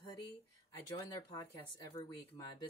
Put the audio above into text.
Hoodie. I join their podcast every week, my